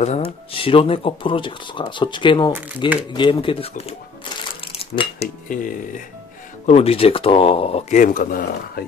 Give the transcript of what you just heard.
れだな、白猫プロジェクトとか、そっち系のゲーム系ですか、これは。ね、はい。これもリジェクト、ゲームかな。はい。